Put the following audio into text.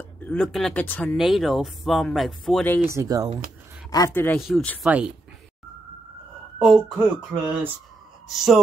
Looking like a tornado from like 4 days ago after that huge fight. Okay, class. So